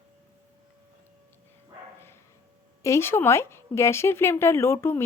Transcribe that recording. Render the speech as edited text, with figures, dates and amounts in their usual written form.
এই সময় গ্যাসের ফ্লেমটা লো টু